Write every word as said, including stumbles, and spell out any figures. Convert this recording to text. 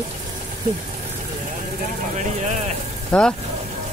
हाँ।